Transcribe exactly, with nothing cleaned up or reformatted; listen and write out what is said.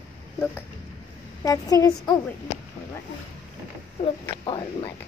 Look, that thing is, oh wait, look all my.